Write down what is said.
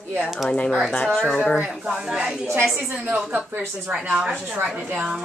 Yeah. Name on the back shoulder. I'm calling back. Chastity's in the middle of a couple piercings right now. I was just writing it down.